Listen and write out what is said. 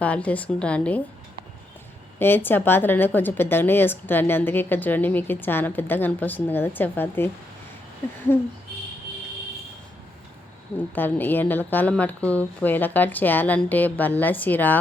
Call చేసుకుంటాను అండి. నేను చపాతీలు అనేది కొంచెం పెద్దగానే చేసుకుంటాను అండి. అందుకే ఇక్కడ చూడండి, మీకు చాలా పెద్దగా కనిపిస్తుంది కదా చపాతీ. ఎండల కాలం మటుకు పొయ్యిల కాడ చేయాలంటే బల్ల చిరాకు.